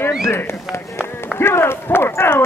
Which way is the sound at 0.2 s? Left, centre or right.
Left.